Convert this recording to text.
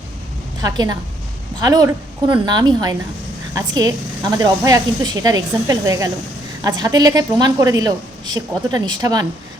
থাকে না, ভালোর কোনো নামই হয় না। আজকে আমাদের অভয়া কিন্তু সেটার এক্সাম্পল হয়ে গেল। আজ হাতের লেখায় প্রমাণ করে দিল সে কতটা নিষ্ঠাবান।